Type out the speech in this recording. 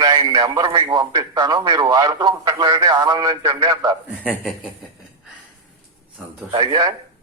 ఆయన నెంబర్ మీకు పంపిస్తాను, మీరు వారితో మాట్లాడి ఆనందించండి అన్నారు. సంతోషం. అయ్యా.